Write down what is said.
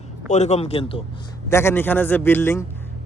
ওরকম কিন্তু। দেখেন এখানে যে বিল্ডিং।